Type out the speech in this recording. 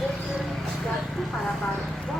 যাত্রী পারাপার।